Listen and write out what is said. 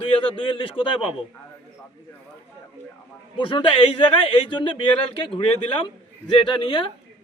2002-এর list কোথায় পাবো? প্রশ্নটা এই জায়গায়, এই জন্য বিআরএলকে ঘুরিয়ে দিলাম যে এটা নিয়ে।